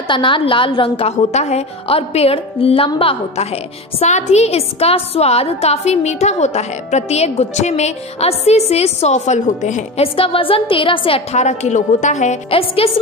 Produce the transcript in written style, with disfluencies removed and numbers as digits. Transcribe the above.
तना लाल रंग का होता है और पेड़ लंबा होता है। साथ ही इसका स्वाद काफी मीठा होता है। प्रत्येक गुच्छे में 80 से 100 फल होते हैं। इसका वजन 13 से 18 किलो होता है। इस किस्म